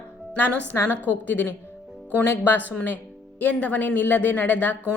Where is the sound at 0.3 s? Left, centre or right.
Left.